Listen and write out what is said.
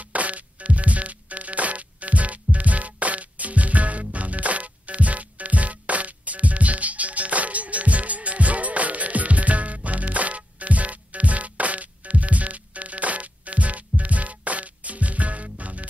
(no speech)